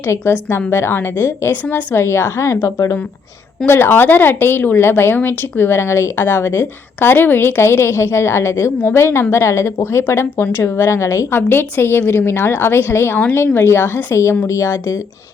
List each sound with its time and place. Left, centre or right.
0.1 s a woman's voice: left
2.0 s a woman's voice: left
3.7 s speech: left
6.5 s a woman's voice: left
7.1 s a woman's voice: left
11.3 s a woman's voice: left
14.4 s speech: left